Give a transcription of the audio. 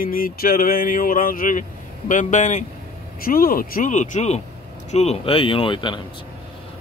Червени, оранжеви, бембени. Чудо, чудо, чудо, чудо. Ей, и новите немци.